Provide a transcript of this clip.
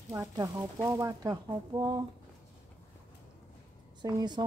Wadah apa, wadah apa sing iso.